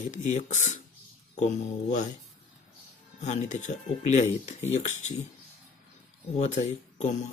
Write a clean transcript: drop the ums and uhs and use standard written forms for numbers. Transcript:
आहेत x comma y आणि त्याच्या उकली आहेत एक्सची वजा 1 कॉमा.